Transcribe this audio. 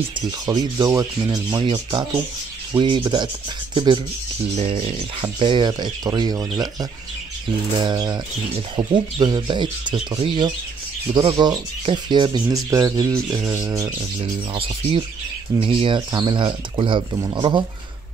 الخليط دوت من المية بتاعته، وبدأت اختبر الحباية بقت طرية ولا لأ. الحبوب بقت طرية بدرجة كافية بالنسبة للعصافير إن هي تاكلها بمنقارها.